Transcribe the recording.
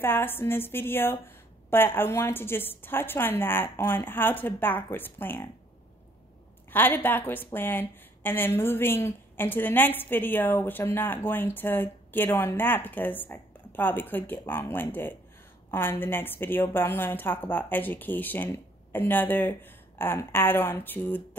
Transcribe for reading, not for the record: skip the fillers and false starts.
Fast in this video, but I want to just touch on that, on how to backwards plan. How to backwards plan, and then moving into the next video, which I'm not going to get on that because I probably could get long-winded on the next video, but I'm going to talk about education, another add-on to